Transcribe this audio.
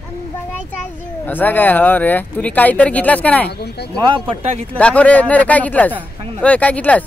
असा काय? हो रे, तुम्ही काहीतरी घेतलास का नाही? मग पट्टा घेतला. दाखव रे. नाही रे, काय घेतलास? ओय, काय घेतलास?